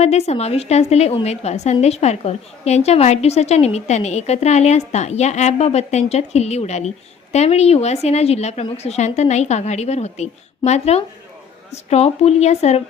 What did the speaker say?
मध्ये समाविष्ट असलेले उमेदवार संदेश पारकर यांच्या वाढदिवसाच्या निमित्ताने एकत्र आले असता या ॲपबाबत त्यांच्यात खिल्ली उडाली. त्यावेळी युवासेना जिल्हाप्रमुख सुशांत नाईक आघाडीवर होते. मात्र स्ट्रॉ पूल या सर्व.